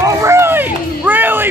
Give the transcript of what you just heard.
Oh, really? Really?